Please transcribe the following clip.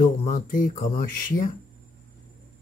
Tourmenté comme un chien.